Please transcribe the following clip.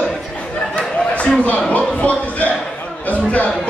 She was like, what the fuck is that? That's what kind of